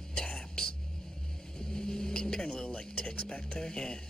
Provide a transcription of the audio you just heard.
Taps. Keep hearing a little like ticks back there. Yeah.